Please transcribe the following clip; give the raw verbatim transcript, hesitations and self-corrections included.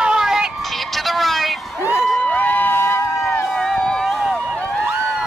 Right. Keep to the right.